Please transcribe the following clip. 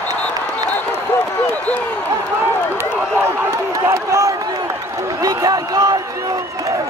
He can't guard you! He can't guard you!